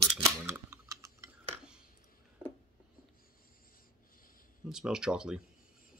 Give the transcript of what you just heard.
Just gonna wing it. It smells chocolatey.